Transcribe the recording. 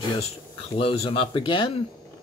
Just close them up again.